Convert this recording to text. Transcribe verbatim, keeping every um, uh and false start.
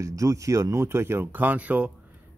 Juki or NewTek or console.